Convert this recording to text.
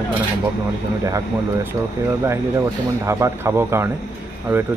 কাৰণে সম্ভৱ নহ'লে, কিয়নো দেহাক মই লৈ আছোঁ আৰু সেইবাবে আহিলোঁ এতিয়া বৰ্তমান ধাবাত খাবৰ কাৰণে। আৰু এইটো।